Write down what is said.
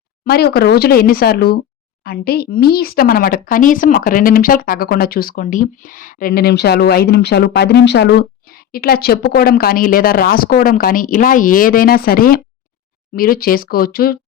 మరి ఒక రోజులో ఎన్నిసార్లు అంటే మీ ఇష్టం అనమాట. కనీసం ఒక 2 నిమిషాలకు తగ్గకుండా చూసుకోండి. 2 నిమిషాలు, 5 నిమిషాలు, 10 నిమిషాలు ఇట్లా చెప్పుకోవడం కానీ లేదా రాసుకోవడం కానీ ఇలా ఏదైనా సరే మీరు చేసుకోవచ్చు.